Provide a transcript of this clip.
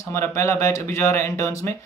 हमारा पहला बैच अभी जा रहा है इंटर्न्स में।